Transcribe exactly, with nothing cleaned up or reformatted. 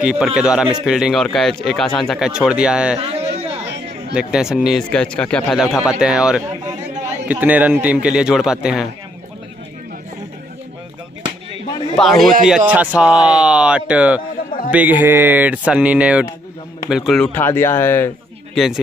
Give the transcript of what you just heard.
Keeper के द्वारा miss fielding और कैच, एक आसान सा कैच छोड़ दिया है। देखते हैं सन्नी इस कैच का क्या फ़ायदा उठा पाते हैं और कितने रन टीम के लिए जोड़ पाते हैं। बहुत ही अच्छा shot, big hit, Sunny ने बिल्कुल उठा दिया है गेंद।